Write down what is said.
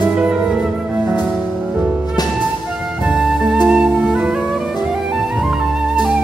(no speech)